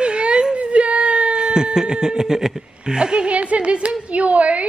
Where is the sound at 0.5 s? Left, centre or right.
Right.